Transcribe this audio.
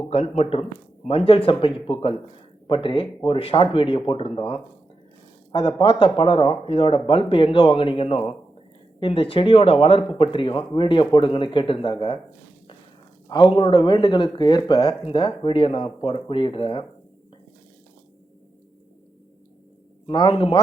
பூக்கள் மற்றும் மஞ்சள் சம்பங்கி பூக்கள் பற்றி ஒரு ஷார்ட் வீடியோ போட்டிருந்தோம். அதை பார்த்த பலரும் இதோட பல்பு எங்கே வாங்குனீங்கன்னும் இந்த செடியோட வளர்ப்பு பற்றியும் வீடியோ போடுங்கன்னு கேட்டிருந்தாங்க. அவங்களோட வேண்டுகோளுக்கு ஏற்ப இந்த வீடியோ நான் வெளியிடுறேன். 4